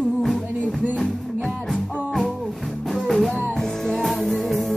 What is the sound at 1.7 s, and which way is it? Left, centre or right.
Music, centre.